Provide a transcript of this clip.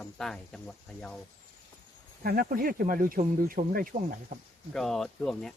ำใต้จังหวัดพะเยา ถ้านักท่องเที่ยวจะมาดูชมได้ช่วงไหนครับ ก็ช่วงเนี้ย